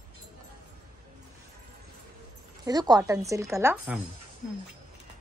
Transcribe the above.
ಇದು cotton silk ಅಲ್ಲ? ಹಾಂ.